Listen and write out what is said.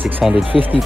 650.